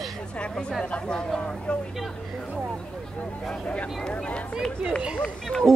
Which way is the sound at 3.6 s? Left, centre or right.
Left.